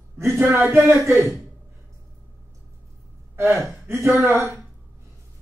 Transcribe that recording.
Regional Adeleke, regional.